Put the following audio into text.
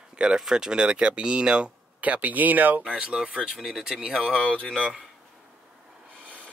Got a French vanilla cappuccino. Nice little French vanilla Timmy ho-hos, you know.